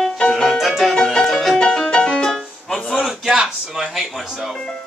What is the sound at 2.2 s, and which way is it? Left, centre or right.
Music, centre.